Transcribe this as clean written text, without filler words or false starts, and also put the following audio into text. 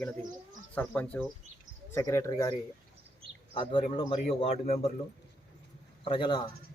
Sarpanch, secretary గారి ఆధ్వర్యంలో మరియు వార్డు మెంబర్లు, ప్రజల.